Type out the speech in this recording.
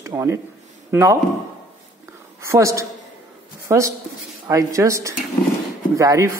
On it. Now first I just verify.